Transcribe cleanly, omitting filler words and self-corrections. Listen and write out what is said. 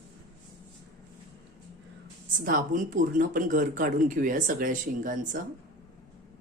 दाबून पूर्ण आपण गर काढून घेऊया सगळ्या शेंगांचा.